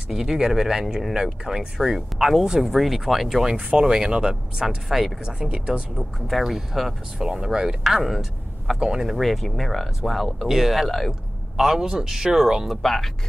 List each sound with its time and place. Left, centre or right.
0.1 s speech: centre
5.2 s speech: centre
5.9 s speech: centre
8.7 s speech: centre
10.9 s speech: centre
11.5 s speech: centre
12.6 s speech: centre